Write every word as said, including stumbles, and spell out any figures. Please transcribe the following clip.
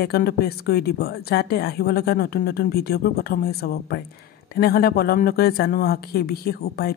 আইকনটো press কৰি দিব, যাতে আহিব লগা নতুন নতুন ভিডিঅ'বোৰ প্ৰথমে চাব পাৰে। তেনেহ'লে পলম নকৰি জানো আহক সেই বিশেষ উপায়।